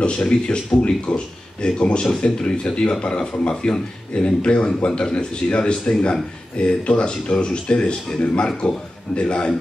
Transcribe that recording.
Los servicios públicos, como es el Centro de Iniciativa para la Formación, el Empleo, en cuantas necesidades tengan todas y todos ustedes en el marco de la